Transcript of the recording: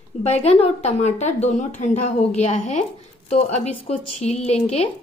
बैगन और टमाटर दोनों ठंडा हो गया है, तो अब इसको छील लेंगे।